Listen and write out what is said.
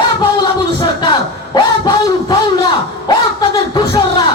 বাউল আবুল সরকার, ও বাউল ফাউলরা, ও তাদের দূষররা।